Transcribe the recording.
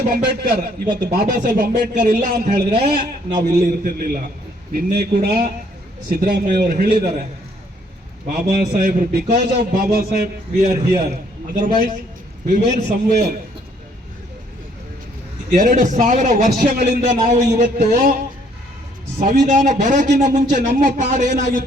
ಅಂಬೇಡ್ಕರ್. ಇವತ್ತು ಬಾಬಾ ಸಾಹೇಬ್ ಅಂಬೇಡ್ಕರ್ ಇಲ್ಲ ಅಂತ ಹೇಳಿದ್ರೆ ನಾವು ಇಲ್ಲಿ ಇರ್ತಿರ್ಲಿಲ್ಲ. ನಿನ್ನೆ ಕೂಡ ಸಿದ್ದರಾಮಯ್ಯ ಅವರು ಹೇಳಿದ್ದಾರೆ, ಬಾಬಾ ಸಾಹೇಬ್ರು, because of Baba Saheb we are here, otherwise we were somewhere. 2000 ವರ್ಷಗಳಿಂದ ನಾವು ಇವತ್ತು ಸಂವಿಧಾನ ಬರೋಕಿನ್ನ ಮುಂಚೆ ನಮ್ಮ ಪಾಡು ಏನಾಗಿತ್ತು?